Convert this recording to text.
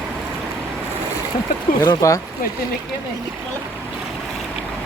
Meron pa? May tinik yan eh.